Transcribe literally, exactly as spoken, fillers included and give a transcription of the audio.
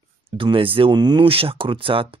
Dumnezeu nu și-a cruțat